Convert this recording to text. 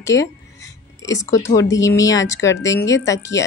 के इसको थोड़ी धीमी आंच कर देंगे ताकि।